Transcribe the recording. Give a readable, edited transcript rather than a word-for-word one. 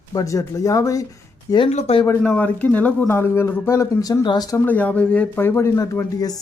బడ్జెట్లో. 50 ఏండ్లు పైబడిన వారికి నెలకు 4,000 రూపాయల పెన్షన్. రాష్ట్రంలో 50 పైబడినటువంటి.